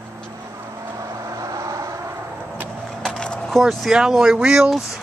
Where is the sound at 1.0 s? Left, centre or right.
Right.